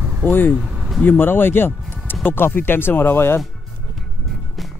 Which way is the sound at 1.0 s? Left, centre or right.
Left.